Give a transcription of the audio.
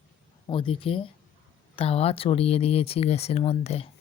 ওদিকে তাওয়া চড়িয়ে দিয়েছি গ্যাসের মধ্যে।